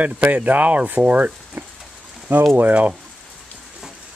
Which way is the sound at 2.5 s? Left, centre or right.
Right.